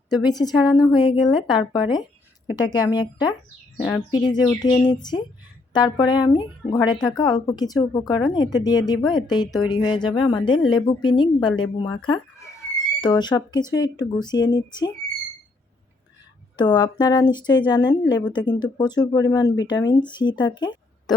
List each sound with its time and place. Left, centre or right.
0.1 s a woman's voice: centre
16.6 s a woman's voice: centre